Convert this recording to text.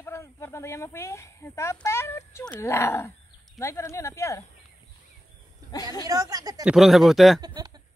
Por donde yo me fui, estaba pero chulada. No hay pero ni una piedra. ¿Y por dónde se fue usted?